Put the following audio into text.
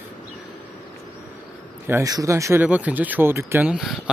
Yani şuradan şöyle bakınca çoğu dükkanın